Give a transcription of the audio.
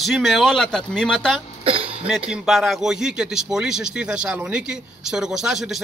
Μαζί με όλα τα τμήματα, με την παραγωγή και τις πωλήσεις στη Θεσσαλονίκη, στο εργοστάσιο της.